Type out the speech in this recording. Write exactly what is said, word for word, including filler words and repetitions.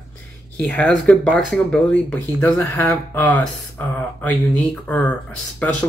He has good boxing ability, but he doesn't have a, uh, a unique or a special.